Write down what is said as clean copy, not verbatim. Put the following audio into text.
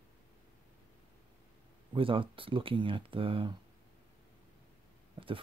Without looking at the